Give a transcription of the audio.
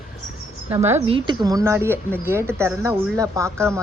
நம்ம வீட்டுக்கு முன்னாடியே இந்த கேட்டு திறந்தா உள்ளே பார்க்குற.